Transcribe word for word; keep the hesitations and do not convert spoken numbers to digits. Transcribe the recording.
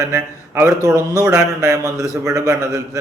തന്നെ അവർ തുറന്നു വിടാനുണ്ടായ മന്ത്രിസഭയുടെ ഭരണത്തിൽ.